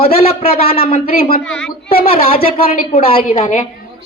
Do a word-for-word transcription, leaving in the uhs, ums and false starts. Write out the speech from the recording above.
ಮೊದಲ ಪ್ರಧಾನ ಮಂತ್ರಿ ಮತ್ತು ಉತ್ತಮ ರಾಜಕಾರಣಿ ಕೂಡ ಆಗಿದ್ದಾರೆ.